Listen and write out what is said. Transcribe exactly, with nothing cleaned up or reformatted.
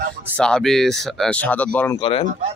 সাহাবী শাহাদাত বরণ করেন।